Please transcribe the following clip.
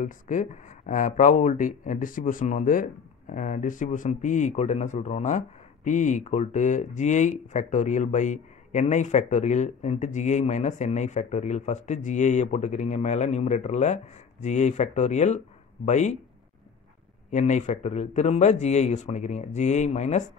க்கு probability distribution வந்து distribution B equal to என்ன சொல்கிறோன்னா, P equal to GI factorial by NI factorial into GI minus NI factorial. First ஜிஐயை போட்டுக்கிறீங்க மேலே நியூமரேட்டரில், GI factorial by NI factorial. திரும்ப GI use பண்ணிக்கிறீங்க, GI minus.